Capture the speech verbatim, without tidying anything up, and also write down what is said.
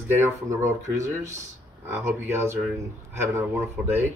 Daniel from the Road Cruisers. I hope you guys are in, having a wonderful day.